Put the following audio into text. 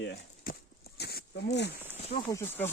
Тому що хочу сказати.